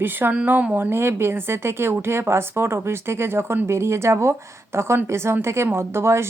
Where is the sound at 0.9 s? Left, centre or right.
Right.